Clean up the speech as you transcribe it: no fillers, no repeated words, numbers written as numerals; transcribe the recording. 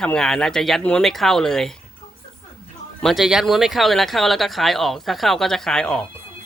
ทำงานนะ จะยัดม้วนไม่เข้าเลย มันจะยัดม้วนไม่เข้าเลยนะเข้าแล้วก็คลายออก ถ้าเข้าก็จะคลายออก